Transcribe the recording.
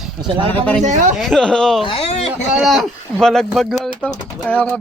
Mas malaki pa rin sa'yo. Oo. Balagbag lang ito. Kaya nga.